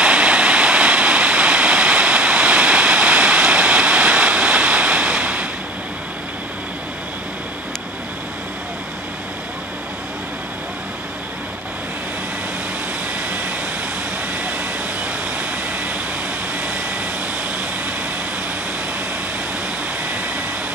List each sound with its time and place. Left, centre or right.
0.0 s waterfall: centre
15.3 s vehicle: right